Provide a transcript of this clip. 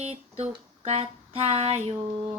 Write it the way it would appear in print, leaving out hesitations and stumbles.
똑같아요.